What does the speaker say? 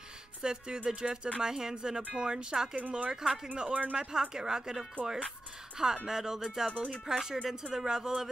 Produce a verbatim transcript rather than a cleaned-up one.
Sift through the drift of my hands in a porn, shocking lore, cocking the oar in my pocket rocket, of course. Hot metal, the devil, he pressured into the revel of